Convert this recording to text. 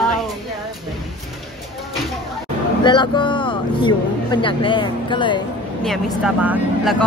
แล้วเราก็หิวเป็นอย่างแรกก็เลยเนี่ยมีสตาร์บัคแล้วก็